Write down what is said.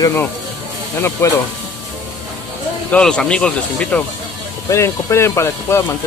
Ya no puedo. Todos los amigos les invito, cooperen, cooperen para que pueda mantener.